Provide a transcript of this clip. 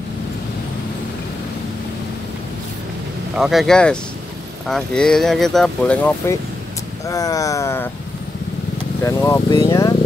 Oke guys, akhirnya kita boleh ngopi. Dan ngopinya.